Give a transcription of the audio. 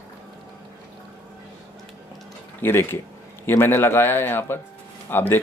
ये देखिए, ये मैंने लगाया है यहाँ पर, आप देख।